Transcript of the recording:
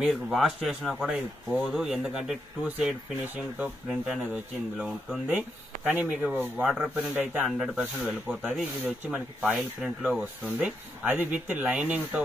మీరు వాష్ చేసినా కూడా ఇది పోదు, ఎందుకంటే two side finishing తో ప్రింట్ అనేది వచ్చి ఇందులో ఉంటుంది. కానీ మీకు వాటర్ ప్రింట్ అయితే 100% వెళ్ళిపోతుంది. ఇది వచ్చి మనకి పాయిల్ ప్రింట్ లో వస్తుంది, అది విత్ లైనింగ్ తో.